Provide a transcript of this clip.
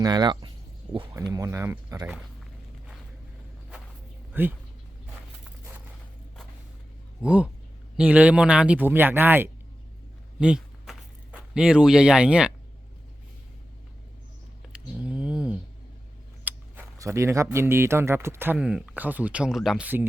ไหนแล้วโอ้อันนี้หม้อน้ำอะไร เฮ้ย โอ้นี่เลยหม้อน้ำที่ผมอยากได้ นี่ นี่รูใหญ่ๆเงี้ย สวัสดีนะครับ ยินดีต้อนรับทุกท่านเข้าสู่ช่องรถดำซิ่ง